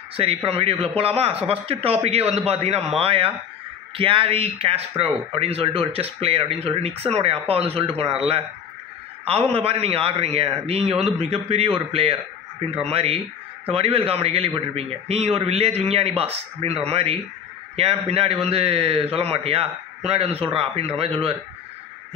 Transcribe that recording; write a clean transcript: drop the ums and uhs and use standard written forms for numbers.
சரி, இப்போ நம்ம வீடியோக்குள்ளே போகலாமா? ஸோ ஃபஸ்ட்டு டாப்பிக்கே வந்து பார்த்தீங்கன்னா மாயா கேரி காஸ்பரோவ் அப்படின்னு சொல்லிட்டு ஒரு செஸ் பிளேயர் அப்படின்னு சொல்லிட்டு நிக்சனோடைய அப்பா வந்து சொல்லிட்டு போனார்ல, அவங்க மாதிரி நீங்கள் ஆடுறீங்க, நீங்கள் வந்து மிகப்பெரிய ஒரு பிளேயர் அப்படின்ற மாதிரி இந்த வடிவேல் காமெடி கேள்விப்பட்டிருப்பீங்க. நீங்கள் ஒரு வில்லேஜ் விஞ்ஞானி பாஸ் அப்படின்ற மாதிரி ஏன் பின்னாடி வந்து சொல்ல மாட்டியா, முன்னாடி வந்து சொல்கிறான் அப்படின்ற மாதிரி சொல்லுவார்.